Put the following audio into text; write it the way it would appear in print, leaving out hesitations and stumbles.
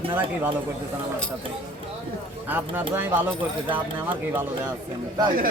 আপনারা কি ভালো করতেছেন আমার সাথে? আপনার তো আমি ভালো করতেছে, আপনি আমার কি ভালো দেখাচ্ছেন?